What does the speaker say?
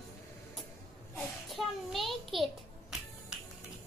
I can make it.